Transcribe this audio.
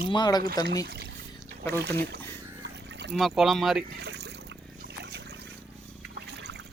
சும்மா கிடக்கு தண்ணி, கடல் தண்ணி, சும்மா குளம் மாதிரி.